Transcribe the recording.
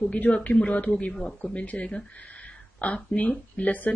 होगी, जो आपकी मुराद होगी वो आपको मिल जाएगा। आपने लहसुन।